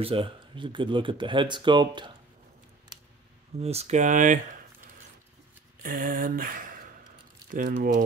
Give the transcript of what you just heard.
There's a good look at the head sculpt on this guy. And then we'll